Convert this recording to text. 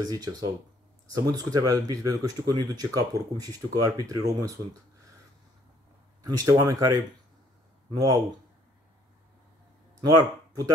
Zicem, sau să mut discuția pe arbitri, pentru că știu că nu-i duce cap oricum și știu că arbitrii români sunt niște oameni care nu ar putea.